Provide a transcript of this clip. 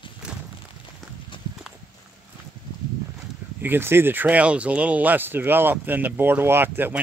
You can see the trail is a little less developed than the boardwalk that went